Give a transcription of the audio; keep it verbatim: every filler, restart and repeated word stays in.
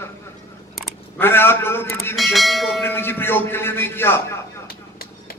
मैंने आप लोगों की दी हुई शक्ति को अपने निजी प्रयोग के लिए नहीं किया।